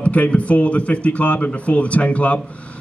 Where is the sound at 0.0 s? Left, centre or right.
Left.